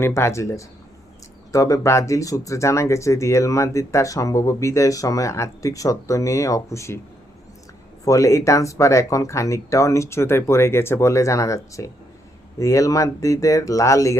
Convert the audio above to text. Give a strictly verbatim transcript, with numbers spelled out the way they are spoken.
ব্রাজিলের। তবে ব্রাজিল সূত্রে জানা গেছে, রিয়াল মাদ্রিদ তার সম্ভাব্য বিদায়ের সময় আর্থিক শর্ত নিয়ে অখুশি। ফলে এই ট্রান্সফার এখন খানিকটা অনিশ্চয়তায় পড়ে গেছে বলে জানা যাচ্ছে। রিয়াল মাদ্রিদের লা লিগা।